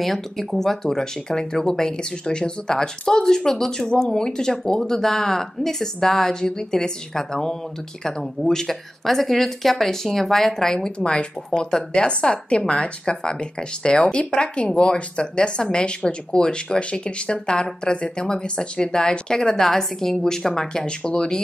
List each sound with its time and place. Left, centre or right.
0.0 s speech: centre
10.7 s speech: centre